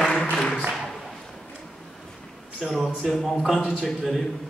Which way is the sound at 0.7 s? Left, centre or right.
Centre.